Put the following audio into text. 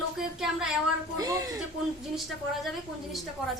লোকেরকে আমরা অ্যাওয়ার করব যে কোন জিনিসটা করা যাবে, কোন জিনিসটা করা যাবে।